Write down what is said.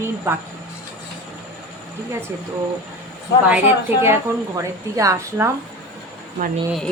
Minute বাকি, ঠিক আছে? তো বাইরের থেকে এখন ঘরের দিকে আসলাম, মানে।